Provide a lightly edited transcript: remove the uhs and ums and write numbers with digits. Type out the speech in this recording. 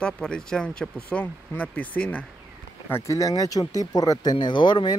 Está para echar un chapuzón, una piscina. Aquí le han hecho un tipo retenedor, miren.